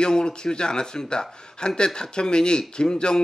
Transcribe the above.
미용으로 키우지 않았습니다. 한때 탁현민이 김정.